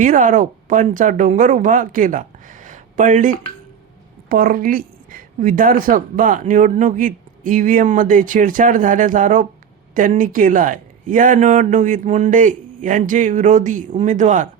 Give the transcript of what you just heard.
आरोपांचा डोंगर उभा केला. परळी विधानसभा निवडणुकीत ईव्हीएममध्ये छेडछाड झाल्याचा आरोप त्यांनी केला आहे. या निवडणुकीत मुंडे यांचे विरोधी उमेदवार.